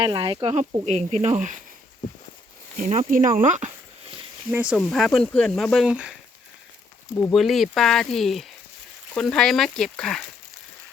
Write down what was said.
หลายๆก็เขาปลูกเองพี่น้อง เห็นเนาะพี่น้องเนาะ แม่สมพาเพื่อนๆมาเบิงบลูเบอร์รี่ป่าที่ คนไทยมาเก็บค่ะ